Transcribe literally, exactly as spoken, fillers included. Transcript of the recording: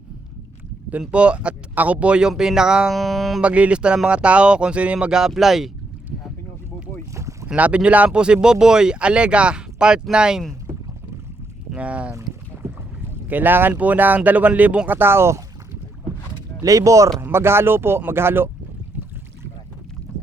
Doon po, at ako po yung pinakang maglilista ng mga tao kung sino yung mag-a-apply. Hanapin nyo si Boboy. Hanapin nyo lang po si Boboy Alega Part nine. Yan. Kailangan po ng dalawang libong katao. Labor, maghalo po, maghalo.